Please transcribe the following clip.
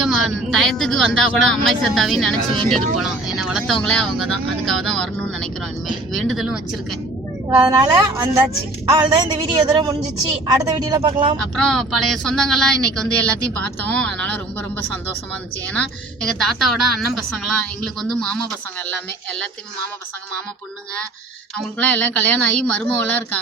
டயத்துக்கு வந்தா கூட அம்மை சத்தாவையும் நினைச்சு வேண்டிட்டு போகலாம். என்னை வளர்த்தவங்களே அவங்க தான். அதுக்காக தான் வரணும்னு நினைக்கிறோம். இனிமேல் வேண்டுதலும் வச்சிருக்கேன். அதனால வந்தாச்சு. அவள் தான். இந்த வீடியோ எதிர முடிஞ்சிச்சு. அடுத்த வீடியோல பார்க்கலாம். அப்புறம் பழைய சொந்தங்கள்லாம் இன்னைக்கு வந்து எல்லாத்தையும் பார்த்தோம். அதனால ரொம்ப ரொம்ப சந்தோஷமா இருந்துச்சு. ஏன்னா எங்கள் தாத்தாவோட அண்ணன் பசங்களாம் எங்களுக்கு வந்து மாமா பசங்க எல்லாமே, எல்லாத்தையுமே மாமா பசங்க, மாமா பொண்ணுங்க, அவங்களுக்குலாம் எல்லாம் கல்யாணம் ஆகி மருமகளாக இருக்காங்க.